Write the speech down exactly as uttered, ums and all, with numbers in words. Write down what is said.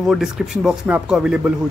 वो description box में आपको अवेलेबल हो।